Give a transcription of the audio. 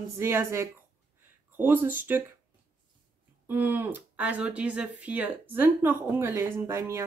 Sehr, sehr großes Stück. Also diese vier sind noch ungelesen bei mir.